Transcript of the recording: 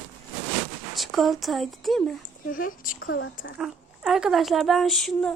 Çikolataydı değil mi? Hı hı, çikolata. Al. Arkadaşlar ben şunu